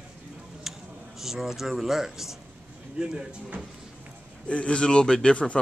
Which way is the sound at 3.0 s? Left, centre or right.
Right.